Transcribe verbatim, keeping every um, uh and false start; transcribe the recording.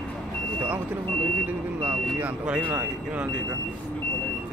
Ito an ko téléphone ɗo wiide ɗum ɗa ko mi yanda. Voilà, ina ina liga.